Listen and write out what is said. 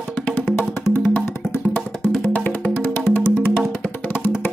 (no speech)